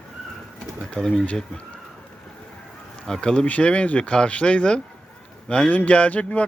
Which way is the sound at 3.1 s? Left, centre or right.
Centre.